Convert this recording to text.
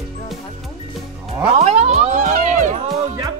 Trời ơi. Dám.